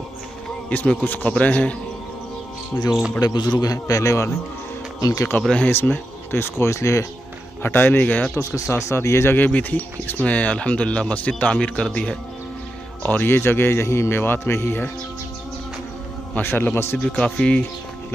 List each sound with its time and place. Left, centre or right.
0.7 s speech: centre
2.7 s speech: left
3.2 s a man's voice: left
5.6 s speech: left
7.6 s speech: left
8.4 s speech: left; by 12.2 s centre
13.1 s speech: left
16.3 s speech: left
17.0 s speech: centre